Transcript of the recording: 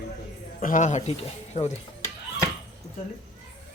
हां, ठीक आहे, राहू दे.